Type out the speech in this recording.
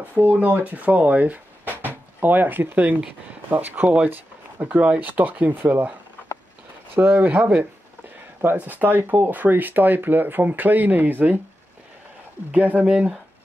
$4.95, I actually think that's quite a great stocking filler. So there we have it. That is a staple free stapler from Kleeneze. Get them in.